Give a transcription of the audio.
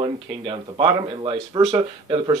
One king down at the bottom, and vice versa. The other person